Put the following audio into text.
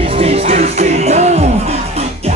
Stay, stay, stay.